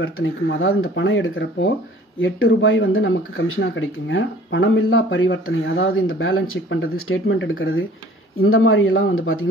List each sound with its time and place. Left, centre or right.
0.0 s speech: left